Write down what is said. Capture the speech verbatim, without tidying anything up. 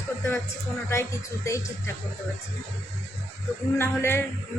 করতে পারছি, কোনোটাই কিছুতেই ঠিকঠাক করতে পারছি না। তো ঘুম না হলে।